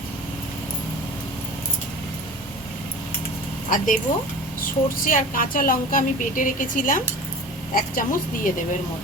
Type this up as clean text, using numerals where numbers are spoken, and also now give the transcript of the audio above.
আর দেব সর্ষে আর কাঁচা লঙ্কা আমি বেটে রেখেছিলাম, 1 চামচ দিয়ে দেবো এর মধ্যে।